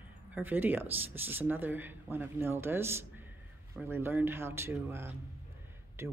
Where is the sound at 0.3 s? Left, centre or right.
Centre.